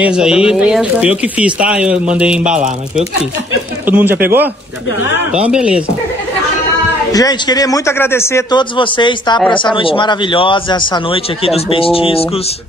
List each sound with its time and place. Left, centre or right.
0.0 s speech: centre
3.8 s speech: centre
7.1 s a man's voice: centre